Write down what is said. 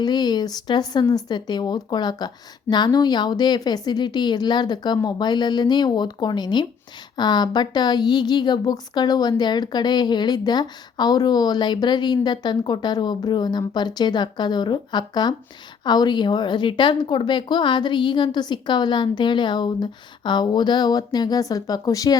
Stress ಅನ್ನಿಸ್ತೈತಿ ಓದ್ಕೊಳಕ್ಕೆ. ನಾನು ಯಾವುದೇ facility ಇರ್ಲಾರ್ದಕ್ಕೆ ಮೊಬೈಲಲ್ಲೇ ಓದ್ಕೊಂಡೀನಿ. ಬಟ್ ಈಗೀಗ ಬುಕ್ಸ್ಗಳು ಒಂದೆರಡು ಕಡೆ ಹೇಳಿದ್ದೆ, ಅವರು ಲೈಬ್ರರಿಯಿಂದ ತಂದು ಕೊಟ್ಟಾರ ಒಬ್ಬರು ನಮ್ಮ ಪರಿಚಯದ ಅಕ್ಕದವರು, ಅಕ್ಕ. ಅವರಿಗೆ ರಿಟರ್ನ್ ಕೊಡಬೇಕು, ಆದರೆ ಈಗಂತೂ ಸಿಕ್ಕಾವಲ್ಲ ಅಂಥೇಳಿ ಅವ್ನ ಓದೋ ಹೊತ್ನ್ಯಾಗ ಸ್ವಲ್ಪ ಖುಷಿ.